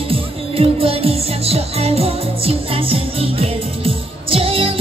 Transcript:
如果你想说爱我，就大声一点，这样。